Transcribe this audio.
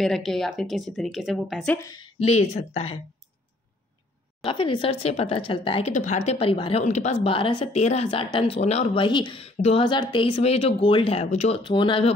रखे या फिर किसी तरीके से वो पैसे ले सकता है। काफ़ी रिसर्च से पता चलता है कि जो भारतीय परिवार है उनके पास 12 से 13 हज़ार टन सोना, और वही 2023 में जो गोल्ड है, वो जो सोना है।